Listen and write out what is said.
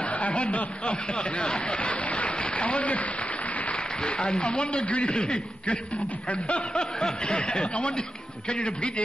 I wonder, can you repeat the